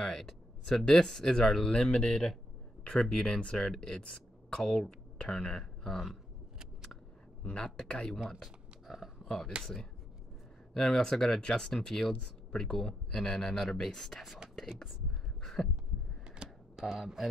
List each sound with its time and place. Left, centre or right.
0.0 s speech: centre
7.4 s speech: centre
8.3 s a sound: centre
9.5 s speech: right
10.7 s speech: centre
15.4 s heart sounds: centre
16.3 s cash register: right
16.9 s speech: centre